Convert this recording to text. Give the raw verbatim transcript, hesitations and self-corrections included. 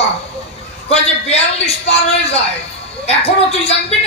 কয় যে বিয়াল্লিশ পার হয়ে যায়, এখনো তুই জানবি না?